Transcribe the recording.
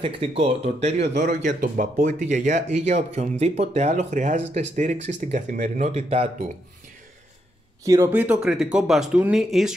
Ανθεκτικό, το τέλειο δώρο για τον παππού ή τη γιαγιά ή για οποιονδήποτε άλλο χρειάζεται στήριξη στην καθημερινότητά του. Χειροποίητο κρητικό μπαστούνι ή.